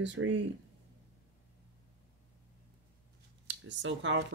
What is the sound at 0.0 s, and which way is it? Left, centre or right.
Speech, right.